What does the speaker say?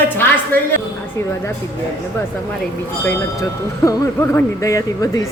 આશીર્વાદ આપી દે એટલે બસ, અમારે બીજું કંઈ નથી જોતું. અમારે ભગવાનની દયાથી બધું.